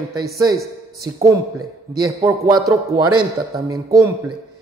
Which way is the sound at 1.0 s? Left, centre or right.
Centre.